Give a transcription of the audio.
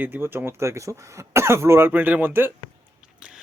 দিব চমৎকার কিছু ফ্লোরাল প্রিন্টের মধ্যে।